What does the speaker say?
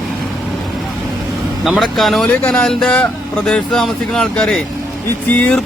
നമ്മുടെ കനോലി കനാലിന്റെ പ്രദേശത്ത് താമസിക്കുന്ന ആൾക്കാരെ ഈ ചീർപ്പ്.